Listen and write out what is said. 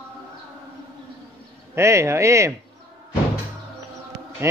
Hei, Im.